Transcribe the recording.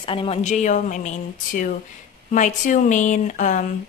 Anemo and Geo, my two main